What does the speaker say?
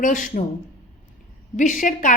প্রশ্ন, বিশ্বের কার